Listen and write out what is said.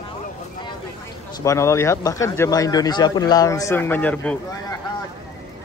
Subhanallah, lihat bahkan jemaah Indonesia pun langsung menyerbu.